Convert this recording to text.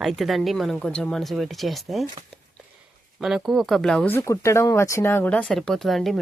అవుతుందండి మనం కొంచెం మనసు పెట్టి చేస్తే. మనకు ఒక బ్లౌజ్ కుట్టడం వచ్చినా కూడా సరిపోతుందండి.